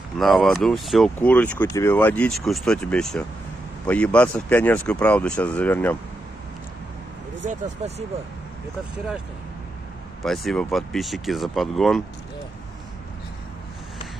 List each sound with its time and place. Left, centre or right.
0.2 s speech: centre
7.4 s speech: right
10.2 s speech: centre